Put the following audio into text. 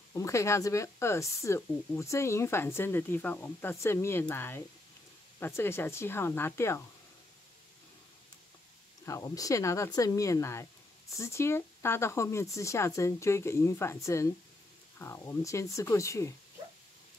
我们可以看到这边2、4、5，5针引反针的地方，我们到正面来，把这个小记号拿掉。好，我们线拿到正面来，直接拉到后面织下针，就一个引反针。好，我们先织过去。